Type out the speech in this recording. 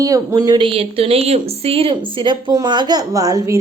உன்னுடைய துணையும் சீரும் சிறப்புமாக வாழ்வீர்கள்.